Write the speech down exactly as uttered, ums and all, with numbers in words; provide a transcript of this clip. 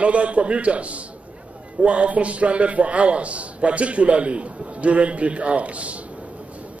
Other commuters who are often stranded for hours, particularly during peak hours.